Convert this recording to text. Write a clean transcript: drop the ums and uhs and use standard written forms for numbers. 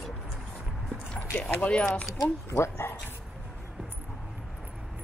Ok, on va aller à Supong. Ouais.